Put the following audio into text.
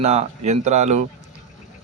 యంత్రాలు.